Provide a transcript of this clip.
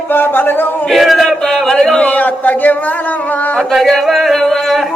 బలగం. మీరు తప్ప బలగం. మీ అత్తగెవ్వాలమ్మా. అత్తగెవ్వాలమ్మా.